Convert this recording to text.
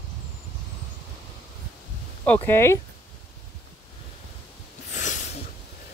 Okay.